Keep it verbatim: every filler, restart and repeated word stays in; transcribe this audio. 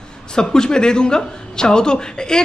सब कुछ मैं दे दूंगा, चाहो तो एक।